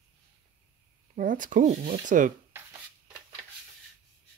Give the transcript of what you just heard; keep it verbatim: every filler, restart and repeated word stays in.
Well, that's cool. That's a